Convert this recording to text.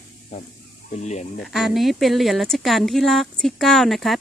ครับ เป็นเหรียญแบบ อันนี้เป็นเหรียญรัชกาลที่9นะคะ